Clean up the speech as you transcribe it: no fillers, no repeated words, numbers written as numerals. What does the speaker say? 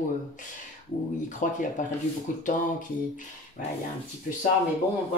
Où il croit qu'il a perdu beaucoup de temps, voilà, il y a un petit peu ça, mais bon, voilà.